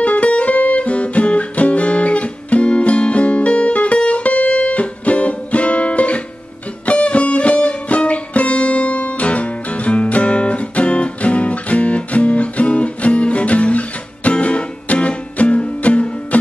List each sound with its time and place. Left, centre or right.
0.0 s music: left